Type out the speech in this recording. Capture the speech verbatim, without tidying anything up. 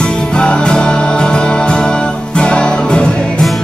I'll fly away.